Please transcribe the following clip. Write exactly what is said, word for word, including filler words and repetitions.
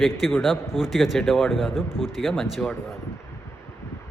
వ్యక్తి కూడా పూర్తిగా చెడ్డవాడు కాదు, పూర్తిగా మంచివాడు కాదు.